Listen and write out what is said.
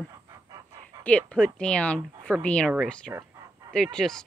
get put down for being a rooster. They're just